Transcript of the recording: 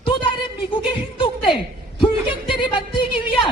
또 다른 미국의 행동대, 돌격대를 만들기 위한.